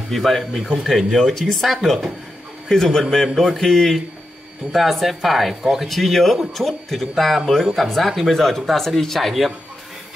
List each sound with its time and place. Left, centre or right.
0.1 s speech: centre
2.7 s a man's voice: centre